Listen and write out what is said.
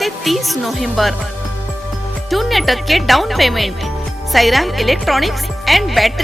ते 30 November, 0% down payment. Sairam electronics and battery.